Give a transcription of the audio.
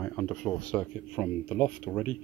My underfloor circuit from the loft already.